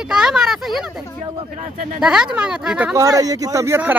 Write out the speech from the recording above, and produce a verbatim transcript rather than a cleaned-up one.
काहे मारा सही ना दहेज मांगा था। ये तो कह रही है कि तबीयत खराब।